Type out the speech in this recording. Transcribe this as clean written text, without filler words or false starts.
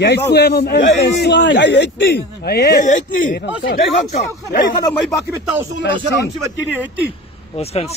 Jy het voor hom ingeswaai. Jy het nie. Jy het nie. Jy gaan kak. Jy gaan nou my bakkie betaal sonder assuransie wat jy nie het nie. Ons gaan.